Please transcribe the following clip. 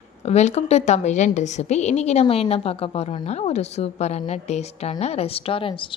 Welcome to Tamizhan recipe. இன்றைக்கி நம்ம என்ன பார்க்க போகிறோன்னா, ஒரு சூப்பரான டேஸ்ட்டான ரெஸ்டாரண்ட்.